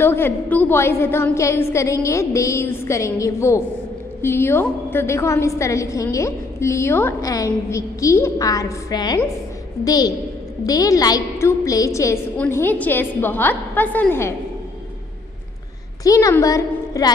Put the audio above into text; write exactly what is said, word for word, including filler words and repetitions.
लोग हैं, to boys है, तो हम क्या यूज़ करेंगे? दे यूज़ करेंगे, वो। लियो, तो देखो हम इस तरह लिखेंगे, Leo and Vicky are friends, they they like to play chess, उन्हें चेस बहुत पसंद है। Three number.